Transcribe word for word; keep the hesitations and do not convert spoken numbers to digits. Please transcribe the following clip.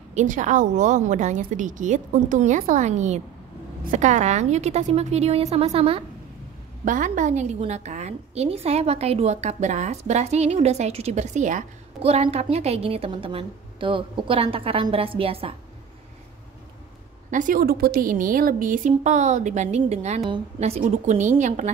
Insya Allah modalnya sedikit, untungnya selangit. Sekarang yuk kita simak videonya sama-sama. Bahan-bahan yang digunakan, ini saya pakai dua cup beras. Berasnya ini udah saya cuci bersih ya. Ukuran cupnya kayak gini teman-teman. Tuh, ukuran takaran beras biasa. Nasi uduk putih ini lebih simpel dibanding dengan nasi uduk kuning yang pernah